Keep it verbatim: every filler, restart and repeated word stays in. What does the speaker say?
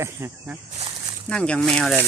นั่งอย่างแมวเลย